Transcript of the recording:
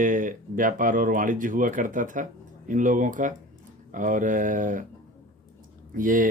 व्यापार और वाणिज्य हुआ करता था इन लोगों का। और ये।